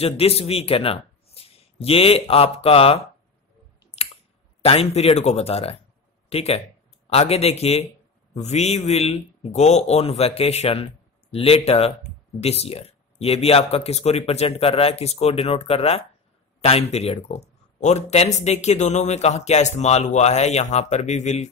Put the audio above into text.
जो this week है ना, ये आपका टाइम पीरियड को बता रहा है, ठीक है। आगे देखिए, we will go on vacation later this year, ये भी आपका किसको रिप्रेजेंट कर रहा है, किसको डिनोट कर रहा है, टाइम पीरियड को। और टेंस देखिए दोनों में कहाँ क्या इस्तेमाल हुआ है, यहाँ पर भी विल।